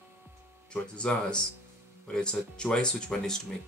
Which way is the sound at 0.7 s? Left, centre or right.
Centre.